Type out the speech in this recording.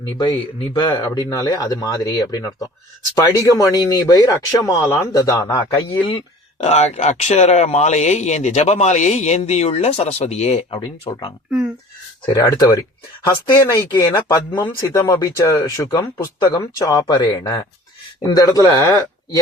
நிப அப்படின்னாலே அது மாதிரி அப்படின்னு அர்த்தம். ஸ்படிகமணி நிபைர் அக்ஷமாலான் ததானா, கையில் அக்ஷர மாலையை ஏந்தி, ஜபமாலையை ஏந்தியுள்ள சரஸ்வதியே அப்படின்னு சொல்றாங்க. சரி, அடுத்த வரி. ஹஸ்தே நைகேன பத்மம் சிதமபிச்ச சுகம் புஸ்தகம் சாபரேண. இந்த இடத்துல